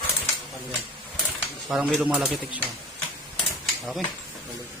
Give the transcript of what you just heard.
Ayan. Parang may lumalakitik siya. Okay.